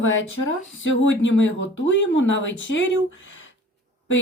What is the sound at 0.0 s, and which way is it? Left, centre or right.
A woman's voice, left.